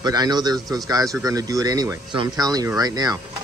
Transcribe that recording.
But I know there's those guys who are going to do it anyway. So I'm telling you right now.